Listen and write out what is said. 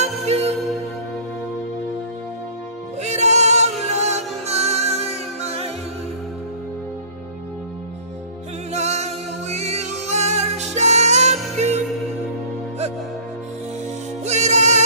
You with all of my might, and I will worship you with.